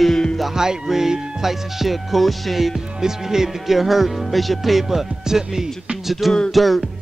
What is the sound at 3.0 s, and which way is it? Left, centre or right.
Speech, centre.